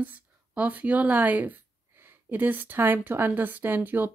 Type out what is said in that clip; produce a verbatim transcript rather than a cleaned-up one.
Of your life. It is time to understand your